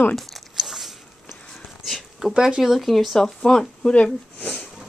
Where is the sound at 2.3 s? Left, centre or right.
Centre.